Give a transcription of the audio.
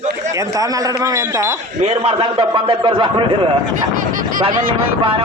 ఎంత నల్లరెడ్డి మామ ఎంత? మీరు మన సంగతి తప్పని తప్పారు స్వామి. మీరు స్వామి, నీ మీద బాగానే.